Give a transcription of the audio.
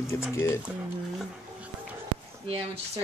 It's good. Yeah, when she starts.